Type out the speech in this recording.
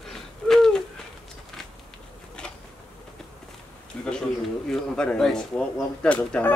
Mfana wakutadza kutamba.